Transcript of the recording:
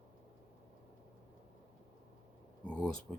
Господи.